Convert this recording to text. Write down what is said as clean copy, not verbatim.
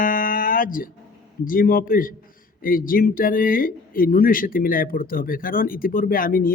Gym অপেশ, এই জিমটারে এই নুনের সাথে মিলায় পড়তে হবে, কারণ ইতিপূর্বে আমি নিয়ে।